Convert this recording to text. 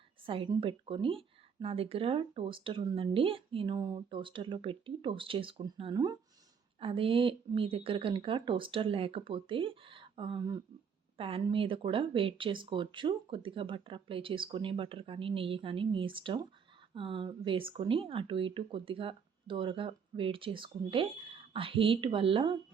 సైడ్ని పెట్టుకొని, నా దగ్గర టోస్టర్ ఉందండి, నేను టోస్టర్లో పెట్టి టోస్ట్ చేసుకుంటున్నాను. అదే మీ దగ్గర కనుక టోస్టర్ లేకపోతే ప్యాన్ మీద కూడా వేడి చేసుకోవచ్చు. కొద్దిగా బటర్ అప్లై చేసుకొని, బటర్ కానీ నెయ్యి కానీ మీ ఇష్టం, వేసుకొని అటు ఇటు కొద్దిగా దోరగా వేడి చేసుకుంటే ఆ హీట్ వల్ల.